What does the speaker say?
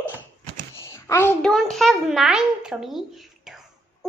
I don't have 9 3.